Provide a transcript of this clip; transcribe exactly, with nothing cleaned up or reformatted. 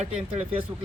ಅಂತೇಳಿ ಫೇಸ್ಬುಕ್.